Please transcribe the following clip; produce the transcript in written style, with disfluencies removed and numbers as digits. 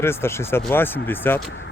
362 70.